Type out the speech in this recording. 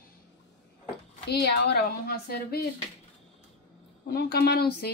Y ahora vamos a servir unos camaroncitos.